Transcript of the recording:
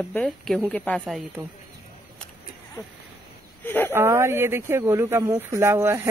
जब गेहूं के पास आएगी तो। और ये देखिए गोलू का मुंह फुला हुआ है।